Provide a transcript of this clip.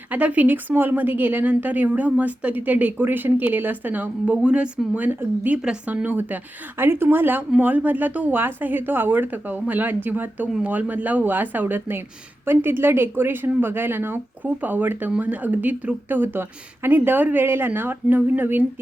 आता फिनिक्स मॉलमध्ये गेल्यानंतर एवढं मस्त तिथे डेकोरेशन केलेलं असतं ना, बघूनच मन अगदी प्रसन्न होतं. आणि तुम्हाला मॉलमधला तो वास आहे तो आवडतो का हो? मला अजिबात तो मॉलमधला वास आवडत नाही, पण तिथलं डेकोरेशन बघायला ना खूप आवडतं, मन अगदी तृप्त होतं. आणि दरवेळेला ना नवीन नवीन.